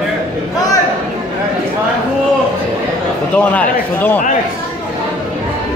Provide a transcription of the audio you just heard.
Well done, Alex. Well done.